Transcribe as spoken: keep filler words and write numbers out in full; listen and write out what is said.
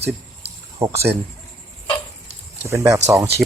สิบหก เซน จะเป็นแบบ สอง ชิป